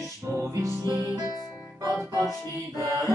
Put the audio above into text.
Mówić nic, odpocznij.